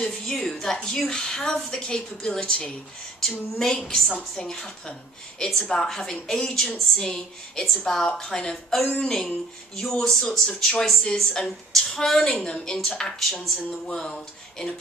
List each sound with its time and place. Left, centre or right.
0.3 s a woman's voice: centre
3.2 s a woman's voice: centre
8.8 s speech: left
9.8 s a woman's voice: centre